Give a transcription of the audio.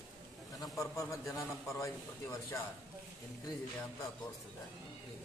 ನಮ್ಮ ಪರ್ಫಾರ್ಮೆನ್ಸ್ ಜನ ನಮ್ಮ ಪರವಾಗಿ ಪ್ರತಿ ವರ್ಷ ಇನ್ಕ್ರೀಸ್ ಇದೆ ಅಂತ ತೋರಿಸ್ತಿದೆ. ಇನ್ಕ್ರೀಸ್.